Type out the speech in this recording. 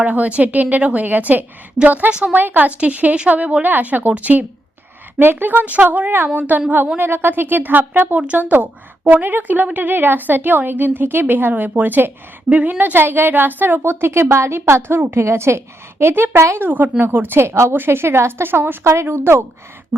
করা হয়েছে, টেন্ডারও হয়ে গেছে। যথাসময়ে কাজটি শেষ হবে বলে আশা করছি। মেখলিগঞ্জ শহরের আমন্ত্রণ ভবন এলাকা থেকে ধাপড়া পর্যন্ত 15 কিলোমিটারের রাস্তাটি অনেকদিন থেকে বেহাল হয়ে পড়েছে। বিভিন্ন জায়গায় রাস্তার ওপর থেকে বালি পাথর উঠে গেছে, এতে প্রায় দুর্ঘটনা ঘটছে। অবশেষে রাস্তা সংস্কারের উদ্যোগ।